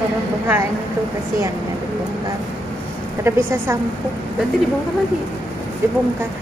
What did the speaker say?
Orang tuha ini tuh kasihan ya dibongkar. Kada bisa sampuk. Berarti dibongkar lagi. Dibongkar.